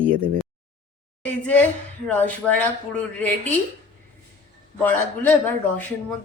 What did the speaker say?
দিয়ে দেবে। এই যে রসবড়া পুরো রেডি। বড়াগুলো এবার রসের মধ্যে।